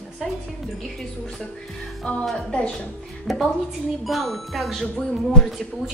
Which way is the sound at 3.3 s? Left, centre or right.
Centre.